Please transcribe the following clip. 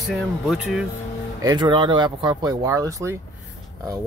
SIM, Bluetooth, Android Auto, Apple CarPlay wirelessly.